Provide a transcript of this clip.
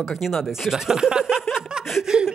Как не надо, если что.